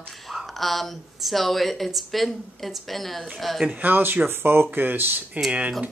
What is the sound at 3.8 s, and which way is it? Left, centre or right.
Speech, right.